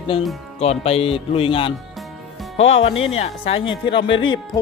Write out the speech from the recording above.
นึงก่อนไปลุยงาน เพราะว่าวันนี้เนี่ยสาเหตุที่เราไม่รีบเพราะ